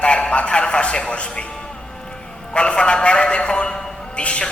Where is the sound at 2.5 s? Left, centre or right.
Left.